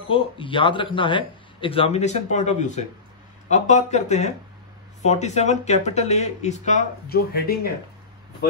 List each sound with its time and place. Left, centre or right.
0.1 s speech: centre